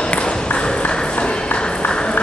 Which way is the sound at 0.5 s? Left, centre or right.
Left.